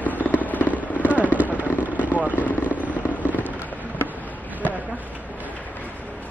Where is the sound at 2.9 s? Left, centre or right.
Right.